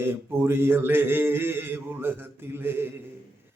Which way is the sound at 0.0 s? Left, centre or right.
Right.